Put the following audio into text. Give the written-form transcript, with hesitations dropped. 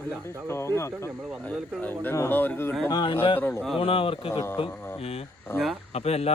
Strong ആക്കാം. അതിന്റെ ഗുണം അവർക്ക് കിട്ടും. അതിന്റെ ഗുണം അവർക്ക് കിട്ടും. അപ്പോൾ എല്ലാ.